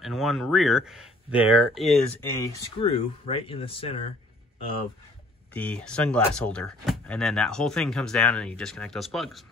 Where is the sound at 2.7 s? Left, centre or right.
Centre.